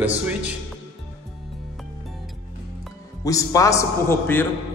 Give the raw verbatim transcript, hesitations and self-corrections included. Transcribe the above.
Suíte. O espaço para o roupeiro.